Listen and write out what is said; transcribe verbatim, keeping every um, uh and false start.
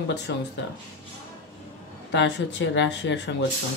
সংস্থা। তাস হচ্ছে রাশিয়ার সংবাদ সংস্থা।